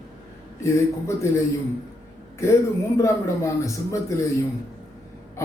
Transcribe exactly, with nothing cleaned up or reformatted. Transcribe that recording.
இதை கும்பத்திலேயும், கேது மூன்றாம் இடமான சிம்மத்திலேயும்.